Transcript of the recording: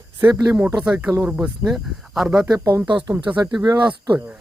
Safely मोटरसायकलवर बसणे, अर्धा ते पाऊण तास तुमच्यासाठी वेळ असतोय.